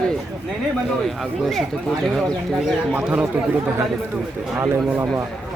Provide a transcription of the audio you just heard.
আকবরের সাথে কেউ দেখা করতে গেলে মাথা নত করে দেখা করতে হতো। আলেম ওলামা।